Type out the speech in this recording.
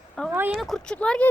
Aa, yeni kurtçuklar.